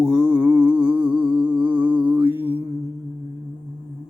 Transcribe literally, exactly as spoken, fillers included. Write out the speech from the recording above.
เฮย